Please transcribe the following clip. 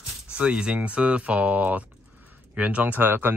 是已经是 for 原装车跟。